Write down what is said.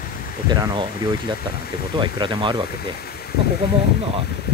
お寺の領域だったなんてことはいくらでもあるわけで、ここも今は。